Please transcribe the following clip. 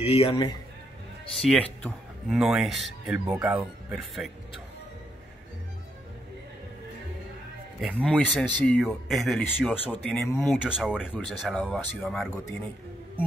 Y díganme si esto no es el bocado perfecto. Es muy sencillo, es delicioso, tiene muchos sabores dulce, salado, ácido, amargo, tiene